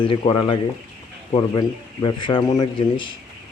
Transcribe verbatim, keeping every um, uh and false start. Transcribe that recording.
করা লাগে করবেন। ব্যবসা এমন এক জিনিস।